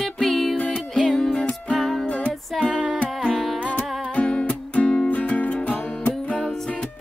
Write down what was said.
To be within this power sound. On the road to